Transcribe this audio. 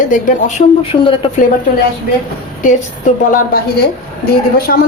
দেখবেন অসম্ভব সুন্দর একটা ফ্লেভার চলে আসবে, টেস্ট তো বলার বাহিরে। দিয়ে দিব সামান্য।